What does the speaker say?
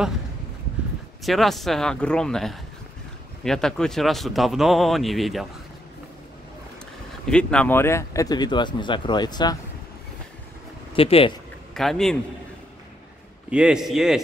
Терраса огромная. Я такую террасу давно не видел. Вид на море. Это вид у вас не закроется. Теперь камин. Есть, есть.